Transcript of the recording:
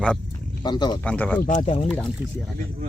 ভাত, পান্তা ভাত। পান্তা ভাত। ভাত এখনই রাঁধতেছি আর।